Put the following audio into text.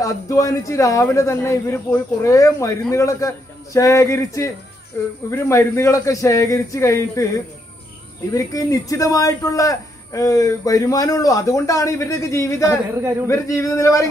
അധ്വാനിച്ച് രാവിലെ തന്നെ ഇവര് പോയി കുറെ മരുന്നുകളൊക്കെ ശേഖരിച്ച്, ഇവര് മരുന്നുകളൊക്കെ ശേഖരിച്ച് കഴിഞ്ഞിട്ട് ഇവർക്ക് നിശ്ചിതമായിട്ടുള്ള വരുമാനമുള്ളൂ. അതുകൊണ്ടാണ് ഇവരുടെയൊക്കെ ഇവരുടെ ജീവിത നിലവാരം.